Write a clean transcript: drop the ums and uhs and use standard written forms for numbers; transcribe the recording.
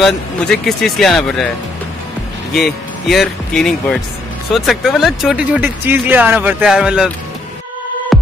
मुझे किस चीज़ के लिए आना पड़ रहा है? ये year cleaning birds. सोच सकते हो, मतलब छोटी छोटी चीज़ के लिए आना पड़ता है यार, मतलब।